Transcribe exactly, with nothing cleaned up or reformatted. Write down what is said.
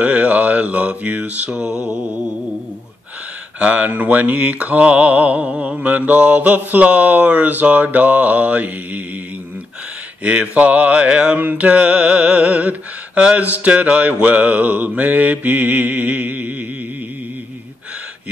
I love you so. And when ye come and all the flowers are dying, if I am dead, as dead I well may be.